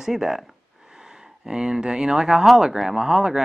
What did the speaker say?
See that. And, you know, like a hologram. A hologram.